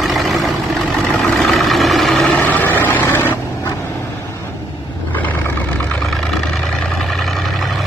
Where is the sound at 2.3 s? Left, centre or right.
Left.